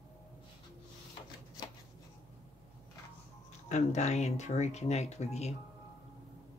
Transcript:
I'm dying to reconnect with you.